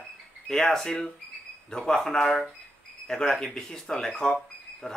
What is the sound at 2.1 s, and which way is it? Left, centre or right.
Speech, centre.